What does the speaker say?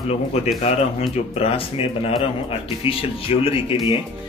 लोगों को दिखा रहा हूँ जो ब्रास में बना रहा हूँ आर्टिफिशियल ज्वेलरी के लिए।